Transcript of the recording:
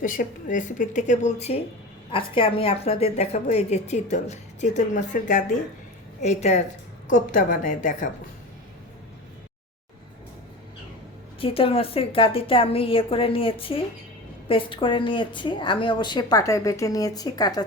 Recipe থেকে বলছি। আজকে আমি আপনাদের দেখাবো এই যে চিতল মাছের গাদি, এইটার কোপ্তা বানায় দেখাবো। চিতল মাছের গাদিটা আমি ইয়ে করে নিয়েছি, পেস্ট করে নিয়েছি। আমি অবশ্যই পাটায় বেটে নিয়েছি, কাটা।